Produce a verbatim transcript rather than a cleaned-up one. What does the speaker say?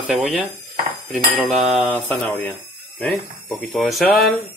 Cebolla, primero la zanahoria, ¿eh? Un poquito de sal.